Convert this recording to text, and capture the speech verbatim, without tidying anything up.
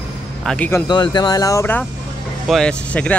Aquí con todo el tema de la obra, pues se crea